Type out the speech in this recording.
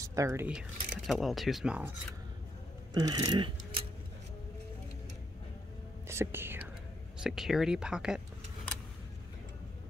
30. That's a little too small. Security pocket.